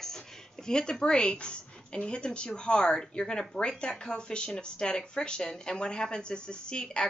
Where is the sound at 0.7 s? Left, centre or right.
Centre.